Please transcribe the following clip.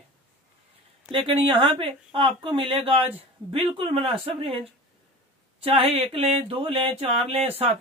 लेकिन यहाँ पे आपको मिलेगा आज बिल्कुल मुनासिब रेंज, चाहे एक लें, दो लें, चार लें, सात।